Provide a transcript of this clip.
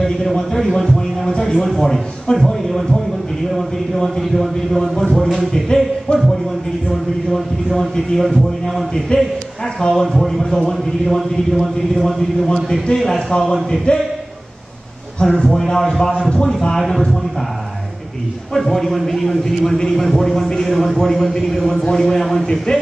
30, 130, 120, 130, 140, 140, 140, 150, 150, 150, 150, 140, 150, 140, 150, 150, 150, 150, 140, now 150. Last call 140, 1 go 150, 150, 150, 150, 150, last call 150. $140 bought number 25, number 25, 50, 140, 150, 150, 150, 140, 150, 140, 150, 140, 150.